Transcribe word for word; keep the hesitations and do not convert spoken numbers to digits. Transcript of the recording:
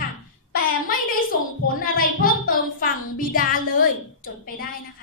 แต่ไม่ได้ส่งผลอะไรเพิ่มเติมฝั่งบิดาเลย จดไปได้นะคะ